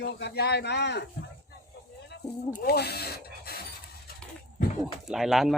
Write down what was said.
กับยายมา หลายล้านมาก